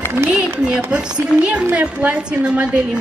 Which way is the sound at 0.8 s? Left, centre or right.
Right.